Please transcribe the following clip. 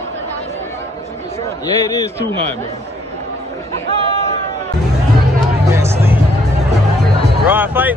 Yeah, it is too hot, bro. Rod fight.